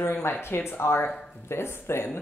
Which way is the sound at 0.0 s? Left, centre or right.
Left.